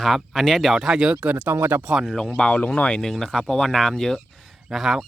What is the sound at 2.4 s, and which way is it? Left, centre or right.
Speech, left.